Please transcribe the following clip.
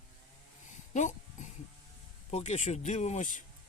Ну, поки що дивимось.